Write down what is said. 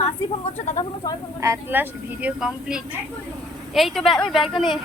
মাসি ফোন করছে, দাদা ফোন, সবাই ফোন করছে। At last video complete. এই তো ব্যাগ, ওই ব্যাগটা নে।